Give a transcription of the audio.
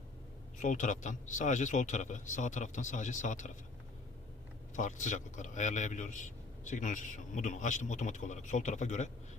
Sol taraftan sadece sol tarafı, sağ taraftan sadece sağ tarafı farklı sıcaklıklara ayarlayabiliyoruz. Senkronizasyon modunu açtım, otomatik olarak sol tarafa göre.